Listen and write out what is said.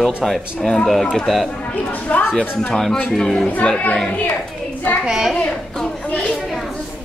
Types and get that so you have some time to let it drain. Okay.